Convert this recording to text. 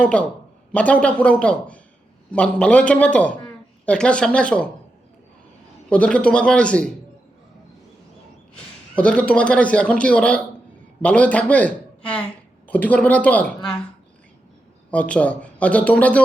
উঠাও, মাথা উঠাও, পুরো উঠাও। ভালোভাবে চলবে তো? এক ক্লাস সামনে আসো। ওদেরকে তোমা করাইছি, ওদেরকে তোমা করাইছি। এখন কি ওরা ভালো হয়ে থাকবে? হ্যাঁ। ক্ষতি করবে না তো আর? না। আচ্ছা আচ্ছা, তোমরা যে।